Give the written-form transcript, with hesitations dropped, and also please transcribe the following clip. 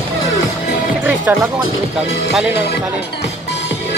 Si Christian, lago nga si Christian. Sali na, sali.